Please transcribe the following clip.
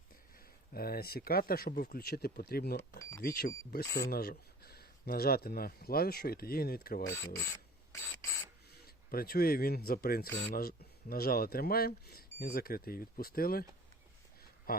Секатор, щоб включити, потрібно двічі швидко нажати на клавішу, і тоді він відкривається. Ось. Працює він за принципом. Нажали, тримаємо, він закритий. Відпустили. А,